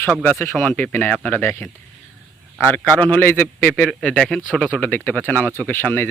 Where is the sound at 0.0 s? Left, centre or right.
Left.